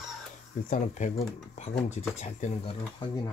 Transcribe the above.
일단은 박음질이 잘 되는가를 확인하고.